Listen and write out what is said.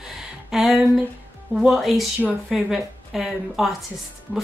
What is your favorite artist?